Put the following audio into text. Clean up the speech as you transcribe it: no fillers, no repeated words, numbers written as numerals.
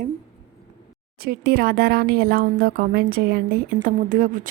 చిట్టి రాధారాణి ఎలా ఉందో కామెంట్ చేయండి. ఎంత ముద్దుగా.